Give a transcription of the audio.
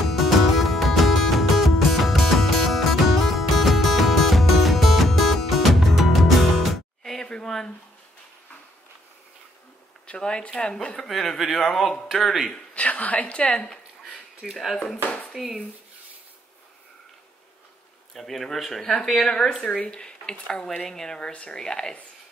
Hey everyone. July 10th. Don't put me in a video, I'm all dirty. July 10th, 2016. Happy anniversary. Happy anniversary. It's our wedding anniversary, guys.